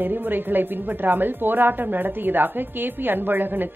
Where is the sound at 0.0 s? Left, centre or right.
Right.